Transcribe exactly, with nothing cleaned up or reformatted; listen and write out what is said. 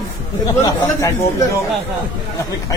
আমি খাই।